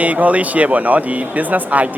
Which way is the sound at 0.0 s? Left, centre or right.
Right.